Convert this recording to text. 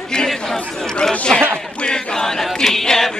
Here comes the Roshan. We're gonna beat every.